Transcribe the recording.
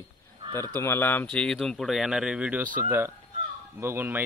तर तुम्हाला आमचे इथून पुढे येणारे व्हिडिओसुद्धा बघून माहिती.